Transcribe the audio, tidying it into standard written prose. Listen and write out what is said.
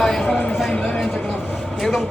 सरांनी सांगितलं यांच्याकडं एकदम.